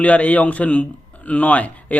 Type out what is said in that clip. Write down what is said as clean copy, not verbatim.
আর এই অংশের নয়। এই।